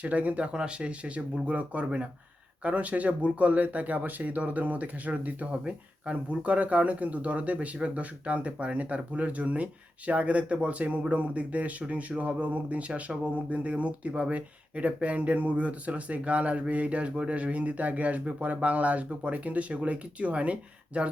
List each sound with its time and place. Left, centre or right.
0.0 s speech: right